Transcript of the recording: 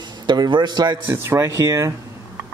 The reverse lights, it's right here.